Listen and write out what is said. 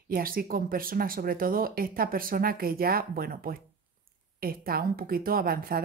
Y así con personas, sobre todo esta persona que ya, bueno, pues está un poquito avanzada.